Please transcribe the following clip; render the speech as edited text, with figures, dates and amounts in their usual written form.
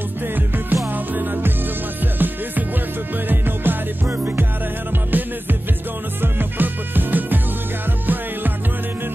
Steady revolving, I think to myself, is it worth it? But ain't nobody perfect. Gotta handle my business if it's gonna serve my purpose. Confusion got a brain like running in.